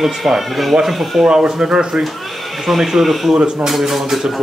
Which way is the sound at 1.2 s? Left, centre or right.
Right.